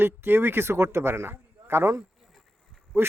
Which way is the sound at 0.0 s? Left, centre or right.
Right.